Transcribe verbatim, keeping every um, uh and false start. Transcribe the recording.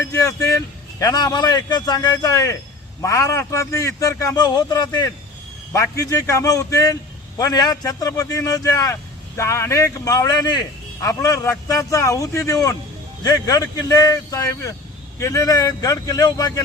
जे असतील यांना आम्हाला एकच सांगायचं आहे, महाराष्ट्रातली इतर कामं होत राहतील, बाकीची कामं होतील, पण या छत्रपतीनं जे अनेक मावळ्यांनी आपलं रक्ताचं आहुती देऊन जे गड किल्ले साहेब केलेले आहेत, गड किल्ले उभा केले.